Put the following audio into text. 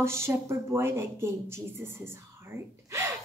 Shepherd boy that gave Jesus his heart.